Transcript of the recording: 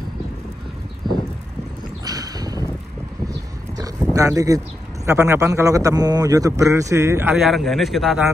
Nanti kapan-kapan kalau ketemu YouTuber si Arya Rengganis kita